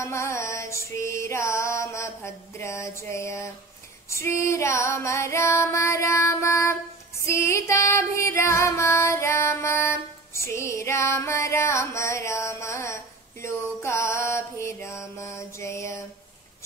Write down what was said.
Shri Ramabhadra Jaya. Shri Rama Rama Rama Sitabhirama Rama Shri Rama Rama Rama Lokabhirama Jaya.